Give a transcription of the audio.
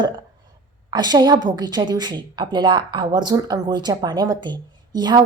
अशा ह्या भोगीच्या दिवशी आपल्याला आवर्जून आंघोळीच्या पाण्यामध्ये ह्या.